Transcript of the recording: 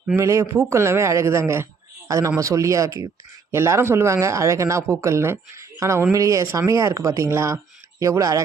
உண்மையிலேயே பூக்கள்னாவே அழகுதாங்க. அது நம்ம சொல்லியா எல்லாரும் சொல்லுவாங்க அழகுனா பூக்கள்னு. ஆனால் உண்மையிலேயே செமையாக இருக்குது பார்த்தீங்களா, எவ்வளோ அழகாக.